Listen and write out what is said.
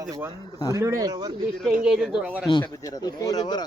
ನೋಡಿ, ಇಷ್ಟು ಹಿಂಗೆ ಇದ್ದದ್ದು. ಇಷ್ಟೇ ಇದ್ದದ್ದು.